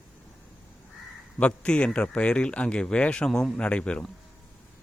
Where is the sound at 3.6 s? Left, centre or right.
Centre.